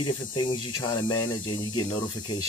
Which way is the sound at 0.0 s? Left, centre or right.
Left.